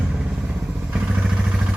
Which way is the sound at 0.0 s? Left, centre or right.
Centre.